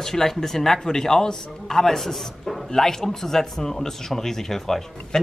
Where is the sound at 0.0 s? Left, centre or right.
Centre.